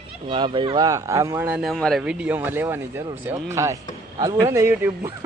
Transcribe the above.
વાહ ભાઈ વાહ, આ માણાને અમારે વિડીયોમાં લેવાની જરૂર છે હો, ખાસ. હાલવું હે ને યુટ્યુબમાં.